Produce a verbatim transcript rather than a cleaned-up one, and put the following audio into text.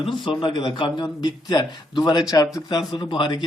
Sonuna kadar kamyon bitti. Duvara çarptıktan sonra bu hareket.